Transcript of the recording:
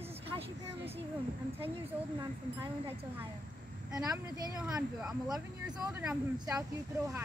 This is Kashi Paramasivam. I'm 10 years old and I'm from Highland Heights, Ohio. And I'm Nathaniel Hanvu. I'm 11 years old and I'm from South Euclid, Ohio.